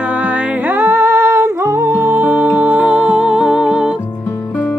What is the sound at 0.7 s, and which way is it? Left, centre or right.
Music, right.